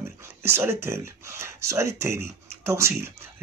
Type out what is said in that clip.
السؤال التالي، السؤال الثاني توصيل.